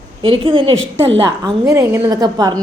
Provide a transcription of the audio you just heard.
എനിക്ക് നിന്നെ ഇഷ്ടമല്ല, അങ്ങനെ എങ്ങനെ എന്നൊക്കെ പറഞ്ഞ്.